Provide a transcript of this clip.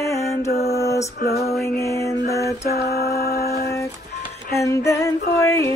Candles glowing in the dark. And then 4 years.